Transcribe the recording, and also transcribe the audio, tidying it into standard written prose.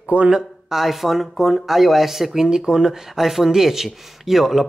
Con iPhone, con iOS, quindi con iPhone 10. Io l'ho